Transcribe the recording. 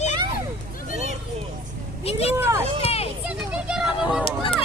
Никита,